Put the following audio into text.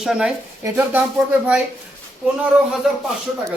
নাই। এটার দাম পড়বে ভাই 15,500 টাকা।